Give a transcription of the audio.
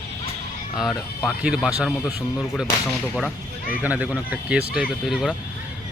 আর পাখির বাসার মতো সুন্দর করে বাসা মতো করা। এইখানে দেখুন একটা কেস টাইপের তৈরি করা।